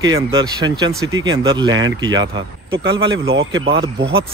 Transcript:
के अंदर, Shenzhen city के अंदर लैंड किया था। तो कल वाले व्लॉग के बाद बहुत